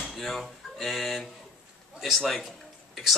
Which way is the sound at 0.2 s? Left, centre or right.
Centre.